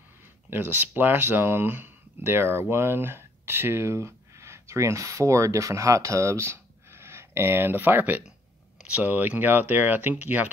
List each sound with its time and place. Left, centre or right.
0.5 s speech: right